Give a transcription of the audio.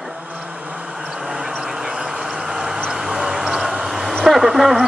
さあ、こちらの